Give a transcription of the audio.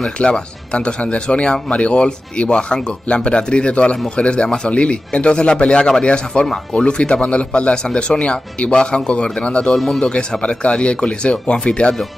Esclavas, tanto Sandersonia, Marigold y Boa Hancock, la emperatriz de todas las mujeres de Amazon Lily. Entonces la pelea acabaría de esa forma, con Luffy tapando la espalda de Sandersonia y Boa Hancock ordenando a todo el mundo que desaparezca de allí el coliseo o anfiteatro.